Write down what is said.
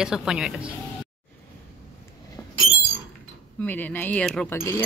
Esos pañuelos. Miren, ahí hay ropa. Quería